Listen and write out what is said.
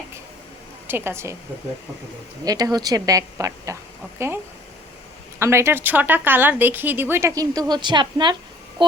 ঠিক আছে, এটা হচ্ছে ব্যাক পার্টটা। ওকে, আমরা এটার ছটা কালার দেখিয়ে দিব। এটা কিন্তু হচ্ছে আপনার।